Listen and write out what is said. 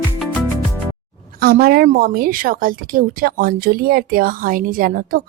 আমার আর মমের সকাল থেকে উঠে অঞ্জলি আর দেওয়া হয়নি জানো তো।